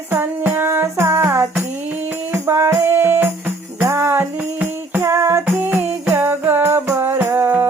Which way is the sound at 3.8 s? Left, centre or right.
Right.